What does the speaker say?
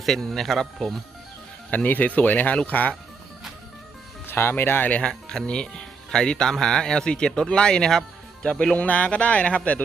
เซ็นนะครับผม คันนี้สวยๆเลยฮะลูกค้า ช้าไม่ได้เลยฮะคันนี้ใครที่ตามหา LC7 รถไล่นะครับ จะไปลงนาก็ได้นะครับ แต่ตัว